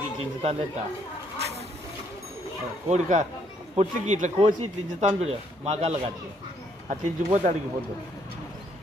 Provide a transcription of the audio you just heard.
ఇట్లా ఇంచుతాను కోడిక పొట్లికి ఇట్లా కోసి ఇట్లా ఇంచుతాను చూడు మా కళ్ళ కట్టి అట్లా ఇంచిపోతే అడిగిపోద్దు.